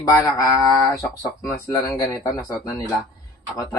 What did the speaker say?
Iba nakasoksok na sila ng ganito, nasuot na nila. Ako.